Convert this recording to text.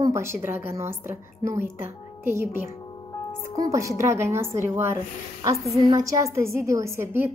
Scumpa și draga noastră, nu uita, te iubim! Scumpa și draga mea surioară, astăzi, în această zi deosebită,